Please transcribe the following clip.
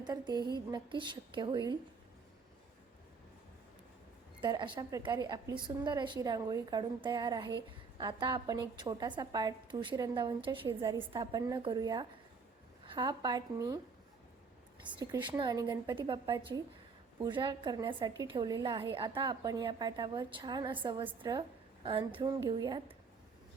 तर तेही नक्कीच शक्य होईल. तर अशा प्रकारे आपली सुंदर अशी रांगोळी काढून तयार आहे. आता आपण एक छोटासा पाट तुळशी वृंदावनच्या शेजारी स्थापन करूया. हा पाट मी श्रीकृष्ण आणि गणपती बाप्पाची पूजा करण्यासाठी ठेवलेला आहे. आता आपण या पाटावर छान असं वस्त्र अंथरून घेऊयात.